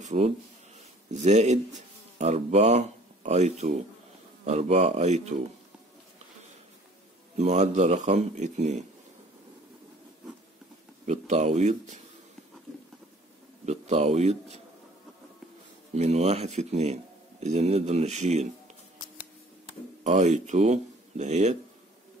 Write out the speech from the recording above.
المفروض زائد 4 I 2، 4 I 2. المعادلة رقم 2 بالتعويض من 1 في 2. إذا نقدر نشيل I 2 دهيت.